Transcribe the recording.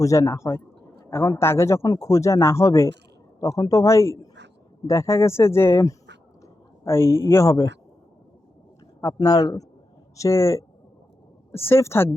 খোঁজা না হয়। এখন তাকে যখন খোঁজা না হবে, তখন তো ভাই দেখা গেছে যে এই ইয়ে হবে, আপনার সে সেফ থাকবে।